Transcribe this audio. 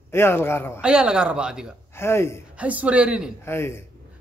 Ayaa lagaa rabaa. Ayaa lagaa rabaa adiga. Haye. Ha iswareerinin. Haye.